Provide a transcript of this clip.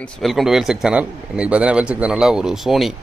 Welcome to Velsec channel. இன்றைக்கி பார்த்தீங்கன்னா வேல்செக் சேனலில் ஒரு சோனி.